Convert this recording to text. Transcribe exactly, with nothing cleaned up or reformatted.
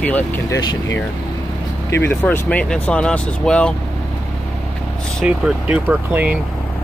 Immaculate condition here. Give you the first maintenance on us as well. Super duper clean.